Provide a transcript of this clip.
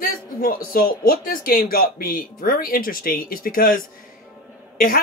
What this game got me very interesting is because it